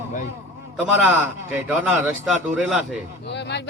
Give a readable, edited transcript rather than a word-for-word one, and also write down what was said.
તમારા કૈઢોના રસ્તા દોરેલા છે.